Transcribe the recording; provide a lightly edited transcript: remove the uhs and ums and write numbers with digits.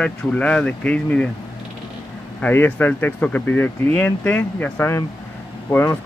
Chulada de case, miren. Ahí está el texto que pidió el cliente. Ya saben, podemos.